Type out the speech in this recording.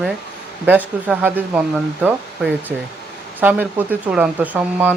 বেশ কিছু হাদিস বর্ণিত হয়েছে। স্বামীর প্রতি চূড়ান্ত সম্মান।